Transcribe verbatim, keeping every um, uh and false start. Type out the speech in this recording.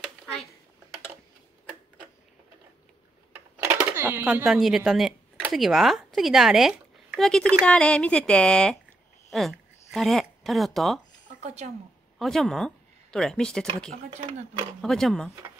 はい。あ、簡単に入れたね。次は？次誰？椿次誰？見せて。うん。誰？誰だった？赤ちゃんマン。赤ちゃんマン？どれ？見せて、椿。赤ちゃんだと思う。赤ちゃんマン。